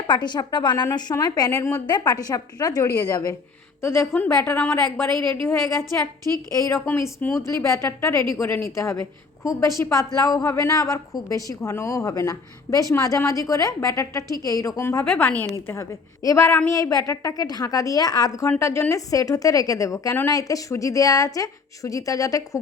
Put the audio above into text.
পাটিসাপটা বানানোর সময় প্যানের মধ্যে পাটিসাপটাটা জড়িয়ে যাবে। তো দেখুন, ব্যাটার আমার একবারেই রেডি হয়ে গেছে। আর ঠিক এই রকম স্মুথলি ব্যাটারটা রেডি করে নিতে হবে। খুব বেশি পাতলাও হবে না, আবার খুব বেশি ঘনও হবে না। বেশ মাঝামাঝি করে ব্যাটারটা ঠিক এই রকমভাবে বানিয়ে নিতে হবে। এবার আমি এই ব্যাটারটাকে ঢাকা দিয়ে আধ ঘন্টার জন্য সেট হতে রেখে দেবো, কেননা এতে সুজি দেওয়া আছে, সুজিটা যাতে খুব